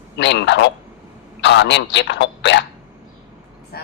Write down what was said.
เน้น 6 เน้น 7 6 8